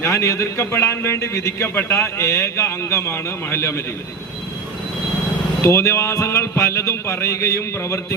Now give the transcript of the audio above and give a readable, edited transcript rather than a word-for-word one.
ഞാൻ എതിർക്കപ്പെടാൻ വേണ്ടി വിധിക്കപ്പെട്ട ഏക അംഗമാണ് മഹല്ല് കമ്മിറ്റിയിൽ. തോന്നിവാസങ്ങൾ പലതും പറയുകയും പ്രവർത്തിക്കുകയും.